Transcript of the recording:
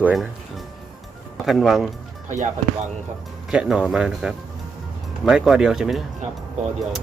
สวยนะ พันวัง พญาพันวังครับ แค่หน่อมานะครับ ไม้กอเดียวใช่ไหมเนี่ย ครับกอเดียว